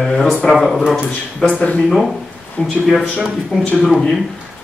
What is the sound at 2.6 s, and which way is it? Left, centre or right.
Speech, left.